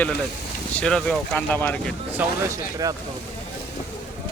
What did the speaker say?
गेलेलं आहे. शिरसगाव कांदा मार्केट, 1473 रुपये.